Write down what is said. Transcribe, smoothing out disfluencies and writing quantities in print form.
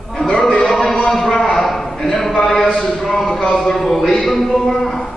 And they're the only ones right, and everybody else is wrong because they're believing the lie.